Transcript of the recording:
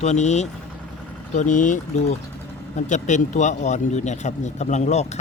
ตัวนี้ดู มันจะเป็นตัวอ่อนอยู่เนี่ยครับนี่กำลังลอกค